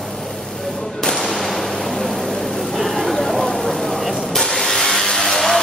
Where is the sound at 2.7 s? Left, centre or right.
Centre.